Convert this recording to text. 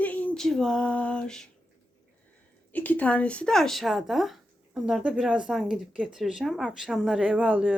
İnci var. İki tanesi de aşağıda. Onları da birazdan gidip getireceğim. Akşamları eve alıyorum.